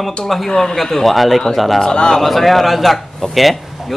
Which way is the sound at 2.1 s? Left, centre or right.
Centre.